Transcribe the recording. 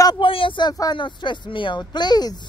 Stop worry yuhself and nuh stress mi out, please.